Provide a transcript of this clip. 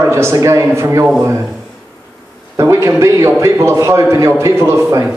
Us again from your word, that we can be your people of hope and your people of faith.